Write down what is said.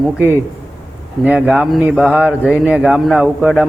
મૂકી ને ગામની બહાર જઈને ગામના ઉકરડામાં.